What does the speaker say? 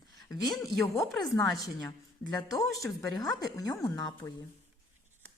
Його призначення для того, щоб зберігати у ньому напої.